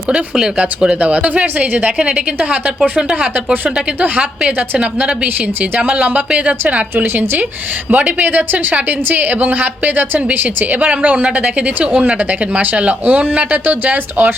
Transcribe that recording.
করে ফুলের কাজ করে দেওয়া। তো ফ্রেন্ডস, এই যে দেখেন, এটা কিন্তু হাতার পোর্শনটা কিন্তু হাত পেয়ে যাচ্ছেন আপনারা 20 ইঞ্চি, জামার লম্বা পেয়ে যাচ্ছেন 48 ইঞ্চি, বডি পেয়ে যাচ্ছেন 60 ইঞ্চি এবং হাত পেয়ে যাচ্ছেন 20 ইঞ্চি। এবার আমরা ওড়নাটা দেখে দিচ্ছি। ওড়নাটা দেখেন মাশাআল্লাহ, ওড়নাটা তো জাস্ট।